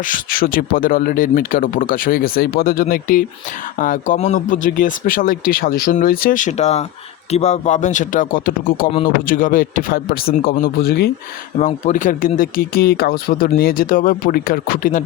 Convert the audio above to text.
সচিব পদের already admit কার্ডও প্রকাশ হয়ে গেছে। এই পদের জন্য একটি কমন উপযোগী স্পেশাল একটি সাজেশন রয়েছে, সেটা কীভাবে পাবেন, সেটা কতটুকু কমন উপযোগী হবে, 85% কমন উপযোগী, এবং পরীক্ষার কেন্দ্রে কী কী কাগজপত্র নিয়ে যেতে হবে, পরীক্ষার খুঁটিনাটি।